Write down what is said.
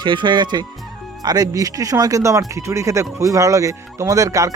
শেষ হয়ে গেছে। আর এই বৃষ্টির সময় কিন্তু আমার খিচুড়ি খেতে খুবই ভালো লাগে। তোমাদের কার